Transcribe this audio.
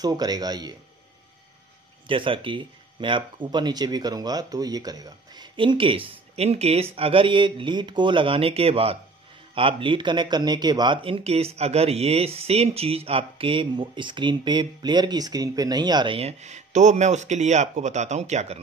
Show करेगा ये। जैसा कि मैं आप ऊपर नीचे भी करूँगा तो ये करेगा। इन केस अगर ये लीड को लगाने के बाद, आप लीड कनेक्ट करने के बाद इन केस अगर ये सेम चीज़ आपके स्क्रीन पे, प्लेयर की स्क्रीन पे नहीं आ रही हैं, तो मैं उसके लिए आपको बताता हूँ क्या करना।